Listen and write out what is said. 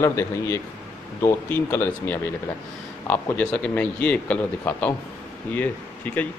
Colour देख लेंगे, 1 2 3 colour इसमें अवेलेबल है आपको। जैसा कि मैं ये एक कलर दिखाता हूँ, ये ठीक है जी।